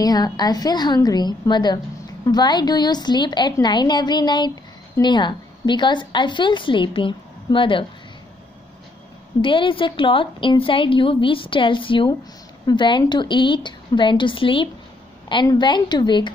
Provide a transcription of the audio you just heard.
Neha, I feel hungry. Mother, why do you sleep at 9 every night? Neha, because I feel sleepy. Mother, there is a clock inside you which tells you when to eat, when to sleep, and when to wake.